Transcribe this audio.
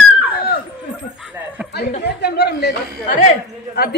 अरे।